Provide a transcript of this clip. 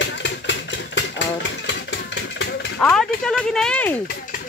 और आओ जी, चलोगी नहीं?